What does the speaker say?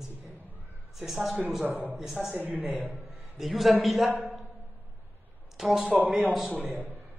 C'est ça ce que nous avons. Et ça, c'est lunaire. De io zany mila transformé en solaire.